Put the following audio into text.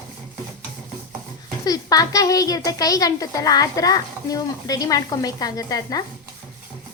Full ಪಾಕ ಹೇಗಿರುತ್ತೆ, ಕೈಗೆ ಅಂಟುತ್ತಲ್ಲ, ಆ ಥರ ನೀವು ರೆಡಿ ಮಾಡ್ಕೊಬೇಕಾಗುತ್ತೆ ಅದನ್ನ.